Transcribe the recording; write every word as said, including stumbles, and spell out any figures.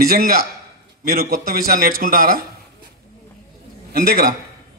నిజంగా మీరు కొత్త విషయాన్ని నేర్చుకుంటారా? అంతే కదా.